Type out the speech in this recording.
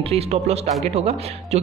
Entry stop loss target होगा, जो।